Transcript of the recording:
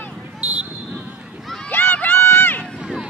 Yeah, right!